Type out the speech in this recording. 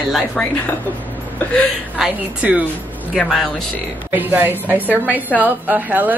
Life right now. I need to get my own shit. You guys, I served myself a hella